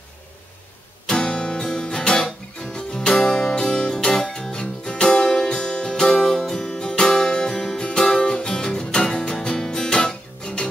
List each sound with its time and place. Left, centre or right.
1.0 s guitar: centre
1.6 s music: centre